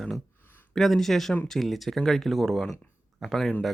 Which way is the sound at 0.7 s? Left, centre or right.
Centre.